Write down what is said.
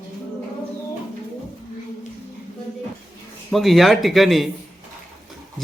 मग या ठिकाणी.